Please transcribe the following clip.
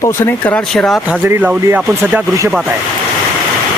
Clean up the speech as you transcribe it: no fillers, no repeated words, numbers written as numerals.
पावसाने कराड शहरात हजेरी लावली आहे. आपण सध्या दृश्य पाहत आहे.